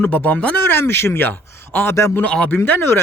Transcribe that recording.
Babamdan öğrenmişim ya. Aa, ben bunu abimden öğrenmişim.